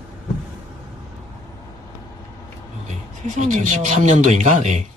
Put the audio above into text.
네. 세상에나. 2013년도인가? 네.